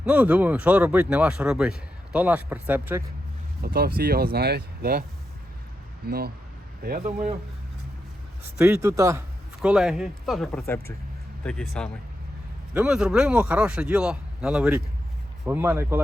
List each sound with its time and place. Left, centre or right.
0.0 s speech: centre
3.6 s speech: right
6.1 s speech: right
8.5 s speech: centre